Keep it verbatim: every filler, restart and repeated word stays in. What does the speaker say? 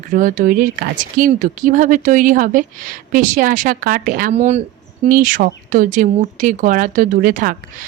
বিগ্রহ তৈরির কাজ। কিন্তু কিভাবে তৈরি হবে? ভেসে আসা কাঠ এমনই শক্ত যে মূর্তি গড়া তো দূরে থাক।